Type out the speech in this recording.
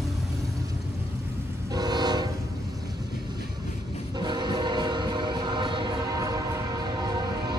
(no speech)